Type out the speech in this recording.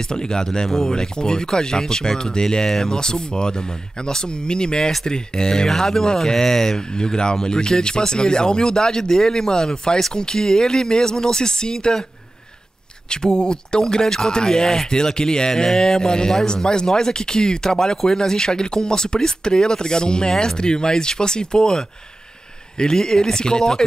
Estão ligados, né, mano? O Pô, ele moleque, pô, convive com a gente, tá por perto mano. Dele é muito foda, mano. É nosso mini mestre, tá ligado, mano? Moleque é mil grau, mano. Ele sempre Porque, tipo assim, a teve visão. Humildade dele, mano, faz com que ele mesmo não se sinta, tipo, o tão grande quanto ele é. A estrela que ele é, né? É, mano, mas nós aqui que trabalha com ele, nós enxerga ele como uma super estrela, tá ligado? Um mestre, mas, tipo assim, porra. Ele se que ele é coloca.